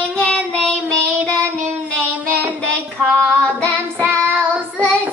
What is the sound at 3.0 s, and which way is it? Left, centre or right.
Child singing, centre.